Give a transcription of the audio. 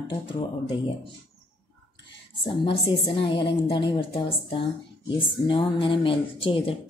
Throughout the year. Summer season ആയാൽ എന്താണ് ഇവിടുത്തെ അവസ്ഥ? ഈ സ്നോ അങ്ങനെ മെൽറ്റ് ചെയ്ത്.